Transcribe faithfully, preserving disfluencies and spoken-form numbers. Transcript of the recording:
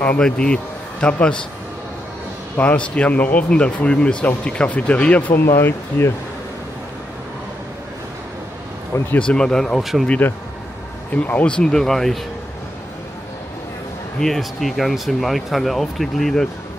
Aber die Tapas-Bars, die haben noch offen. Da drüben ist auch die Cafeteria vom Markt hier. Und hier sind wir dann auch schon wieder im Außenbereich. Hier ist die ganze Markthalle aufgegliedert.